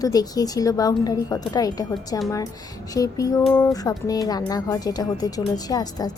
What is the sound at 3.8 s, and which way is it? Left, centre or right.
A woman's voice, centre.